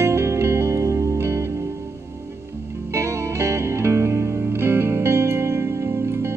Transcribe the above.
(no speech)